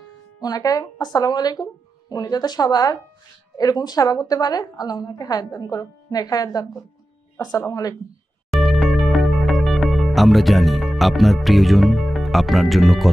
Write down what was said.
ওনাকে আসসালামু আলাইকুম। উনি যাতে সবার এরকম সেবা করতে পারে, আল্লাহ ওনাকে হায়াত দান করুক, নেক হায়াত দান করুক। আসসালামু আলাইকুম। আমরা জানি আপনার প্রিয়জন আপনার জন্য কত।